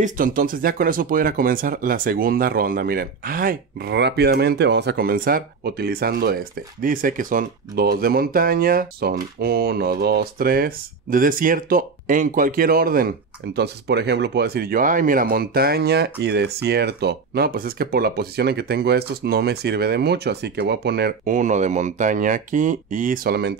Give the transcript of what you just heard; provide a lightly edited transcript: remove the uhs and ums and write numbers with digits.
Listo, entonces ya con eso puedo ir a comenzar la segunda ronda, miren. Ay, rápidamente vamos a comenzar utilizando este. Dice que son 2 de montaña, son 1, 2, 3 de desierto en cualquier orden. Entonces, por ejemplo, puedo decir yo, ay, mira, montaña y desierto. No, pues es que por la posición en que tengo estos no me sirve de mucho. Así que voy a poner uno de montaña aquí y solamente